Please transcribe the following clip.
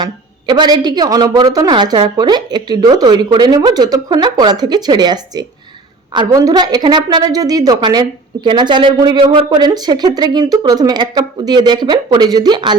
এবার এটিকে অনবরত নাড়াচাড়া করে একটি ডো তৈরি করে নেব যতক্ষণ না কড়া থেকে ছেড়ে আসছে। আর বন্ধুরা, এখানে আপনারা যদি দোকানের কেনা চালের গুঁড়ি ব্যবহার করেন সেক্ষেত্রে কিন্তু প্রথমে 1 কাপ দিয়ে দেখবেন, পরে যদি আর